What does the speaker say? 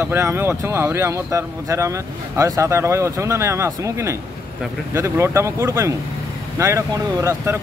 ତାପରେ ଆମେ ଅଛୁ ଆହୁରି, ଆମର ତାର ପଛରେ ଆମେ ଆହୁରି 7-8 ଭାଇ ଅଛୁ ନା ନାଇଁ, ଆମେ ଆସିମୁ କି ନାଇଁ? ତାପରେ ଯଦି ବ୍ଲଡ଼ଟା ଆମେ କେଉଁଠୁ ପାଇମୁ? ନା ଏଇଟା କ'ଣ ରାସ୍ତାରେ।